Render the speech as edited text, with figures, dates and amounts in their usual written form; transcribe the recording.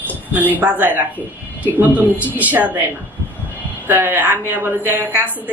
মানে বাজায় রাখে, ঠিক মতন চিকিৎসা দেয় না। তাই আমি আবার ওই জায়গায় কাছে।